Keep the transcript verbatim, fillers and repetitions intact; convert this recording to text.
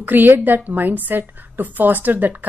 Create that mindset, to foster that.